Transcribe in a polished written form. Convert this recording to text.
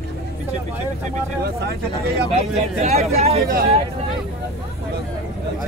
पीछे पीछे पीछे पीछे।